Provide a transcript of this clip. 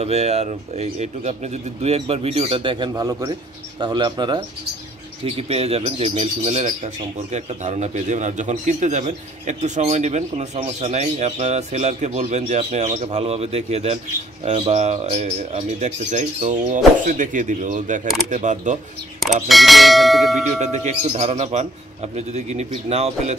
আর এইটুকু আপনি যদি দুই একবার ভিডিওটা দেখেন ভালো করে, তাহলে আপনারা ঠিকই পেয়ে যাবেন যে মেল ফিমেলের একটা সম্পর্কে একটা ধারণা পেয়ে যাবেন। আর যখন কিনতে যাবেন একটু সময় নেবেন, কোনো সমস্যা নাই। আপনারা সেলারকে বলবেন যে আপনি আমাকে ভালোভাবে দেখিয়ে দেন বা আমি দেখতে চাই, তো ও অবশ্যই দেখিয়ে দিবে, ও দেখাই দিতে বাধ্য। তো আপনি যদি এইখান থেকে ভিডিওটা দেখে একটু ধারণা পান, আপনি যদি গিনিপিগ নাও পেলে।